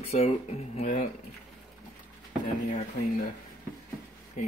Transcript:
Soap, yeah. And you gotta clean the.